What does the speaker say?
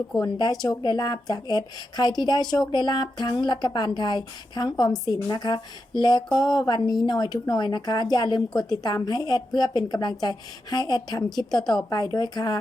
กคนได้โชคได้ลาภจากแอดใครที่ได้โชคได้ลาภทั้งรัฐบาลไทยทั้งออมสินนะคะ และก็วันนี้นอยทุกนอยนะคะ อย่าลืมกดติดตามให้แอดเพื่อเป็นกำลังใจให้แอดทำคลิปต่อๆไปด้วยค่ะ